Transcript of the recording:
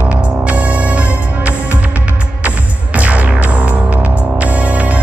(no speech)